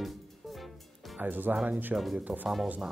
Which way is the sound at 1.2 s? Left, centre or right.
Right.